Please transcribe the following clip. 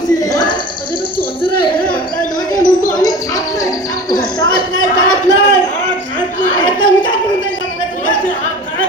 अरे तो चोचरा आहे ना. काय म्हणतो आम्ही खात नाही, खात नाही. खात नाही, खात नाही. हा, खात नाही. आता उद्या कोण नाही. हा, खात.